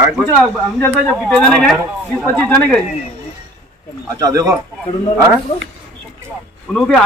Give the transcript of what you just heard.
पूछा अमजद भाई, जब कितने जने गए? 20-25 जने गए। अच्छा देखो, हाँ? उन्होंने भी।